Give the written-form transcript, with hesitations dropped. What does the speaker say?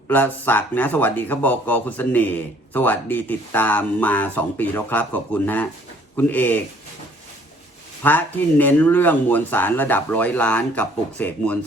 ประศักดิ์นะ สวัสดีครับบกคุณเสน่ห์สวัสดีติดตามมา2 ปีแล้วครับ ขอบคุณฮะคุณเอก พระที่เน้นเรื่องมวลสารระดับ100 ล้านกับปลุกเสกมวล